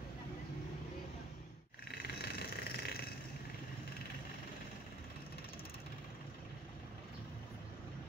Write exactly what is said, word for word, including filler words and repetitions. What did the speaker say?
(no speech)